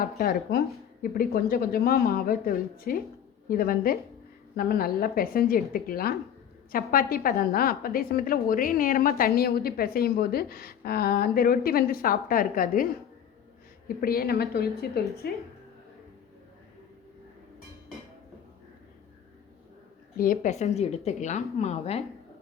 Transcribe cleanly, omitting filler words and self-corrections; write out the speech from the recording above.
சாஃப்டாக இருக்கும். இப்படி கொஞ்சம் கொஞ்சமாக மாவை தெளித்து இதை வந்து நம்ம நல்லா பிசைஞ்சு எடுத்துக்கலாம். சப்பாத்தி பதம் தான். அப்போ அதே சமயத்தில் ஒரே நேரமாக தண்ணியை ஊற்றி பிசையும் போது அந்த ரொட்டி வந்து சாஃப்டாக இருக்காது. இப்படியே நம்ம தொளிச்சு தொளிச்சு இப்படியே பிசைஞ்சு எடுத்துக்கலாம் மாவை.